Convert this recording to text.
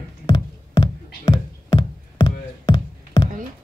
Ready?